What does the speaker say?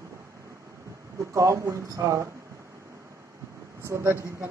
To come with her so that he can.